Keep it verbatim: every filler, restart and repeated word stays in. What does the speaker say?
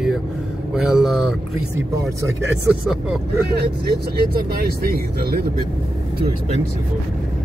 Well, uh, greasy parts, I guess. So Yeah, it's it's it's a nice thing. It's a little bit too expensive for.